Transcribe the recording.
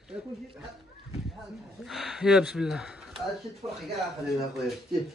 يا بسم الله. هادشي تفرق كاع خلينا أخويا شتي.